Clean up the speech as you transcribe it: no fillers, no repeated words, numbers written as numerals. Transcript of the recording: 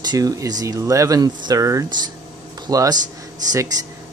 2 is 11 thirds plus 6.